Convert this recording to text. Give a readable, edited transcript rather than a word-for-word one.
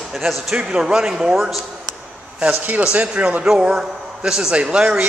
It has a tubular running boards, has keyless entry on the door. This is a Larry.